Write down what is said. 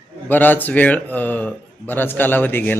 बराच वेळ, बराच कालावधी गेला.